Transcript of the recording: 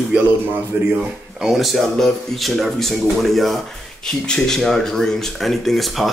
Yellowed my video. I want to say I love each and every single one of y'all. Keep chasing our dreams. Anything is possible.